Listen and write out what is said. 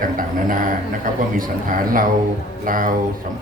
ต่างๆ นานานะครับ ว่ามีสันฐานเราลาวสัม